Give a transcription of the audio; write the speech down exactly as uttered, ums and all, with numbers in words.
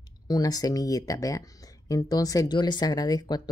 Una semillita, ¿vea? Entonces yo les agradezco a todos.